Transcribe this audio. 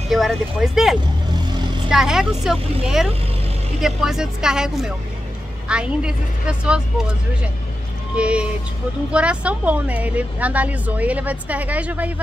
Eu era depois dele. Descarrega o seu primeiro e depois eu descarrego o meu. Ainda existem pessoas boas, viu, gente? Que, tipo, de um coração bom, né? Ele analisou e ele vai descarregar e já vai.